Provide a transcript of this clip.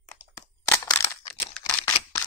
(no speech)